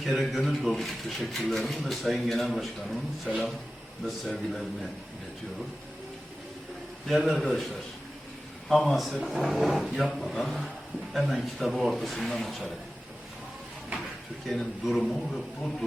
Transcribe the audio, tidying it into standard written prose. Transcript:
Kere gönül dolusu teşekkürlerimi ve Sayın Genel Başkanımın selam ve sevgilerini iletiyorum. Değerli arkadaşlar, hamaset yapmadan hemen kitabı ortasından açarak Türkiye'nin durumu ve bu